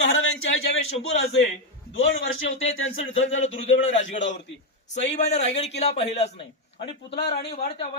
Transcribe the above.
महाराजांच्या ज्यावेळेस शंभूराजे 2 वर्षे होते, त्यांचं निधन झालं दुर्दैवानं राजगडावरती. सईबाईने रायगड किल्ला पाहिलाच नाही आणि पुतळा राणी वाढत्या.